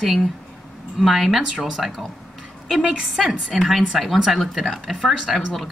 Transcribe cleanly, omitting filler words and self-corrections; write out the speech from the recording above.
My menstrual cycle. It makes sense in hindsight once I looked it up. At first I was a little